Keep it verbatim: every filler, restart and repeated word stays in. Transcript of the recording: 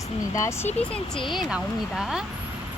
있습니다. 십이 센티미터 나옵니다.